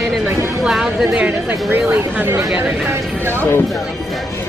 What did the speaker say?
And like the clouds are there, and it's like really coming together now. So.